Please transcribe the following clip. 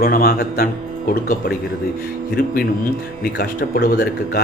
பூரணமாகத்தான் கொடுக்கப்படுகிறது. இருப்பினும் நீ கஷ்டப்படுவதற்கு.